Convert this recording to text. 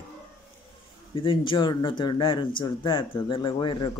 Vide un giorno tornare un soldato dalla guerra.